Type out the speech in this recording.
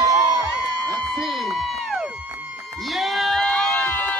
Let's see. Yeah!